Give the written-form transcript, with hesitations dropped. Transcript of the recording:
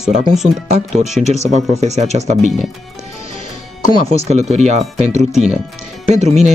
Acum sunt actor și încerc să fac profesia aceasta bine. Cum a fost călătoria pentru tine? Pentru mine